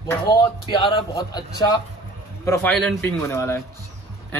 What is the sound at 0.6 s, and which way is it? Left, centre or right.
A man's voice, centre.